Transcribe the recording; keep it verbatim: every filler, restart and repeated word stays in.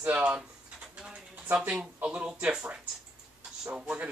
Um, something a little different. So we're gonna